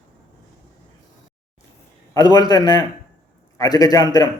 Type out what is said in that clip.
അതുപോലെ തന്നെ അജഗജാന്തരം.